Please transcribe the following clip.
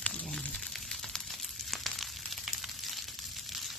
Yan.